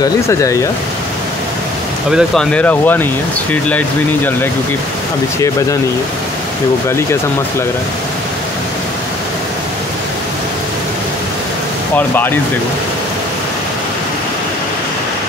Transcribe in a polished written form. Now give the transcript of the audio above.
गली सजाई यार। अभी तक तो अंधेरा हुआ नहीं है, स्ट्रीट लाइट्स भी नहीं जल रहे क्योंकि अभी 6 बजा नहीं है। देखो गली कैसा मस्त लग रहा है। और बारिश देखो।